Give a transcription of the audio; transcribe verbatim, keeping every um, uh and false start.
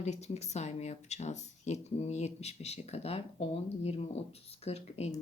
Ritmik sayma yapacağız. yetmiş beşe kadar on, yirmi, otuz, kırk, elli.